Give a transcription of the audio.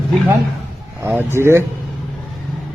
আর জিরে।